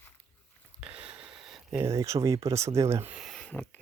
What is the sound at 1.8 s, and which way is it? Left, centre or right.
Speech, right.